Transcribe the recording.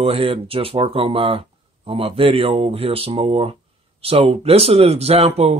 Go ahead and just work on my video over here some more. So this is an example.